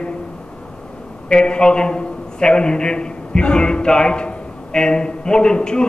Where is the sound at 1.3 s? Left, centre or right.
Centre.